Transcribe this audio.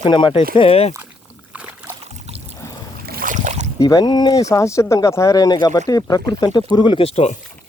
మాట అయితే ఇవన్నీ సహజసిద్ధంగా తయారైనాయి కాబట్టి ప్రకృతి అంటే పురుగులకు ఇష్టం.